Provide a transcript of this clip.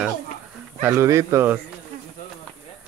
Saluditos.